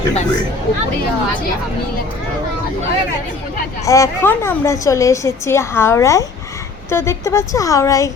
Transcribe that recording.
এখন আমরা চলে এসেছি হাওড়ায়। তো দেখতে পাচ্ছ হাওড়ায়।